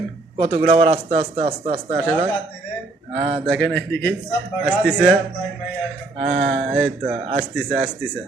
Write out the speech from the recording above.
কতগুলো আবার আস্তে আস্তে আস্তে আস্তে আসে যায়। হ্যাঁ দেখেন এইদিকে আসতেছে, হ্যাঁ এই তো আসতেছে আসতেছে।